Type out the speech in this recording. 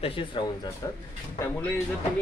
तसेच राहून जातात. त्यामुळे जर तुम्ही